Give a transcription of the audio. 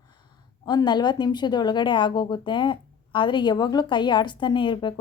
ಒಂದು 40 ನಿಮಿಷದ ಒಳಗಡೆ ಆಗೋಗುತ್ತೆ. ಆದರೆ ಯಾವಾಗಲೂ ಕೈ ಆಡಿಸ್ತಾನೆ ಇರಬೇಕು.